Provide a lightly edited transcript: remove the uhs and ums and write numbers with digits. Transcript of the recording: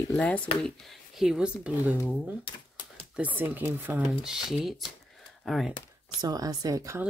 Last week he was blue, the sinking fund sheet. All right, so I said